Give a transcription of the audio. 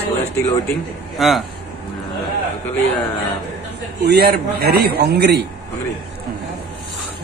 We are still waiting. Actually, We are very hungry. Hungry.